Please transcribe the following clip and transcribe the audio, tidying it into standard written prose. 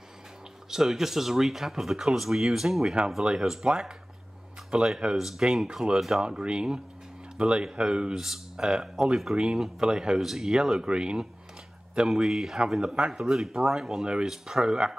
So just as a recap of the colours we're using, we have Vallejo's black, Vallejo's Game Colour dark green, Vallejo's olive green, Vallejo's yellow green. Then we have in the back, the really bright one there is Pro.